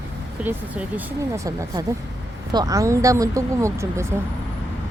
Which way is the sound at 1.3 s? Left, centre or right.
Centre.